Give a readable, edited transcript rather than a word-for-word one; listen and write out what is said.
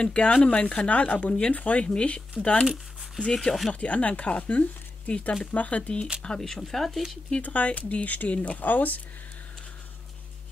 Gerne meinen Kanal abonnieren, freue ich mich. Dann seht ihr auch noch die anderen Karten, die ich damit mache. Die habe ich schon fertig, die drei, die stehen noch aus.